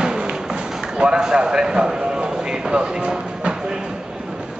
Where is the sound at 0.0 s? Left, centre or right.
Centre.